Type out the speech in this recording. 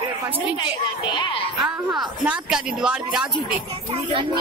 First నుంచి. ఆహా, నాది కాదు ఇది, వాడిది, రాజుది.